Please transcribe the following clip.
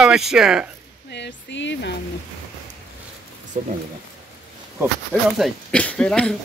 باشه. مرسی، ممنون. حساب ندادم. خب ببین سعید، فعلا.